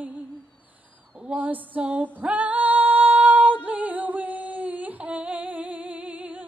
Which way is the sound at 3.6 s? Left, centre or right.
Right.